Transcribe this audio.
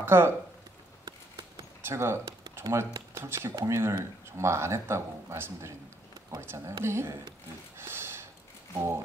아까 제가 정말 솔직히 고민을 정말 안 했다고 말씀드린 거 있잖아요. 네. 예, 뭐.